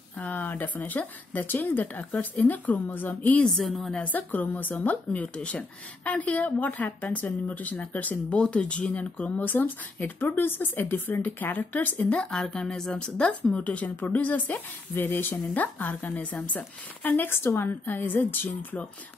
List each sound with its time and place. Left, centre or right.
0.2 s a woman's voice: left
3.4 s a woman's voice: centre
3.9 s a woman's voice: left
9.4 s a woman's voice: left
12.2 s a woman's voice: centre; by 18.8 s left